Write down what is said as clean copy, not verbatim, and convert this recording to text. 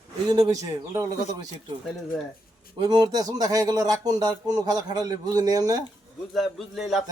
এই জন্য কইছে উল্টা পাল্টা কথা কইছে একটু। তাইলে যে ওই মুহূর্তে সন্ধ্যা খাই গেল, রাগ কোনটা কোন খাতা খাটালে বুঝিনি এমনি। বুঝলে লাভ।